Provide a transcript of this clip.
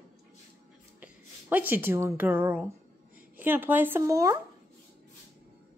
What you doing, girl? You gonna play some more?